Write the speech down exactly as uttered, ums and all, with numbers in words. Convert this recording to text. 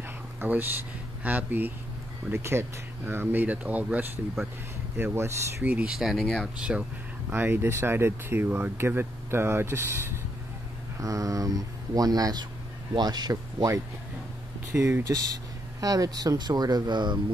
I was happy with the kit, uh, made it all rusty, but it was really standing out, so I decided to uh, give it uh, just um, one last wash of white to just have it some sort of a